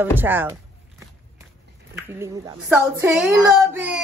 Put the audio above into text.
Child. If you leave me by myself. So Teen Little Bit.